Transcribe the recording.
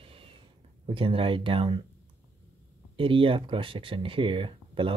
We can write down area of cross section here.